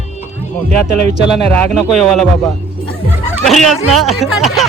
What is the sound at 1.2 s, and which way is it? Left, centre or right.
Speech, centre.